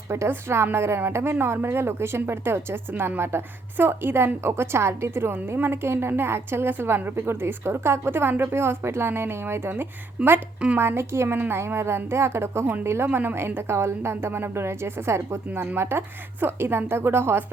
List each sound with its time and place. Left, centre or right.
0.3 s a woman's voice: right
10.2 s speech: centre
10.8 s a woman's voice: right
13.1 s a woman's voice: right